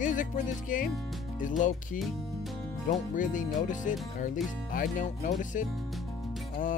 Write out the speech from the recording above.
Music for this game is low-key. You don't really notice it, or at least I don't notice it.